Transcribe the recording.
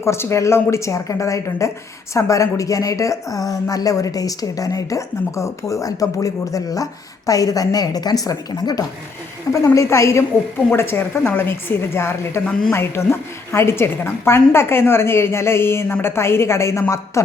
കുറച്ച് വെള്ളവും കൂടി ചേർക്കേണ്ടതായിട്ടുണ്ട്. സംഭാരം കുടിക്കാനായിട്ട് നല്ല ഒരു ടേസ്റ്റ് കിട്ടാനായിട്ട് നമുക്ക് അല്പം പുളി കൂടുതലുള്ള തൈര് തന്നെ എടുക്കാൻ ശ്രമിക്കണം കേട്ടോ. അപ്പോൾ നമ്മൾ ഈ തൈരും ഉപ്പും കൂടെ ചേർത്ത് നമ്മൾ മിക്സ് ചെയ്ത് ജാറിലിട്ട് നന്നായിട്ടൊന്ന് അടിച്ചെടുക്കണം. പണ്ടൊക്കെ എന്ന് പറഞ്ഞു കഴിഞ്ഞാൽ ഈ നമ്മുടെ തൈര് കടയുന്ന മത്തുണ്ട്.